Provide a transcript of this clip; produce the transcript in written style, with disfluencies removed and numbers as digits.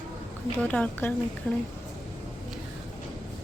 എന്തോരം ആൾക്കാർ നിൽക്കണേ.